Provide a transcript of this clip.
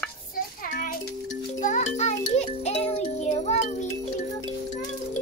So time, but are you? You are we.